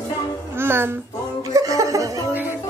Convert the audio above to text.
Mom.